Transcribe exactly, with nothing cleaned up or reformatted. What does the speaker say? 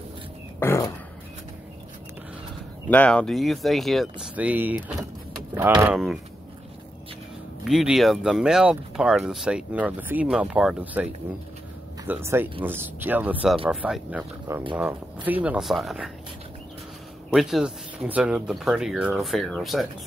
Now, do you think it's the um, beauty of the male part of Satan or the female part of Satan that Satan's jealous of or fighting over on the female side? Which is considered the prettier or fairer sex?